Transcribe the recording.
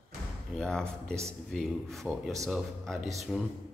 You have this view for yourself at this room.